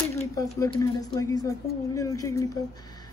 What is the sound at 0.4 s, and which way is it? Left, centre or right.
Speech, centre.